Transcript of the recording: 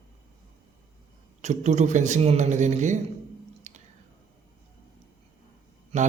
చుట్టూరు ఫెన్సింగ్ ఉందండి దీనికి.